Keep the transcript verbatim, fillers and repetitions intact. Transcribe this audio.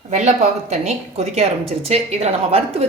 வெள்ளைப்பாகு தண்ணி கொதிக்க ஆரம்பிச்சிருச்சு. இதில் நம்ம வறுத்து.